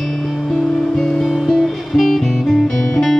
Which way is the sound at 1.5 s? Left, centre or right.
Centre.